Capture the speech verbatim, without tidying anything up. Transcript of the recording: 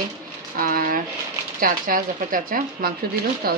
আর চাচা, জাফর চাচা মাংস দিল। তাও।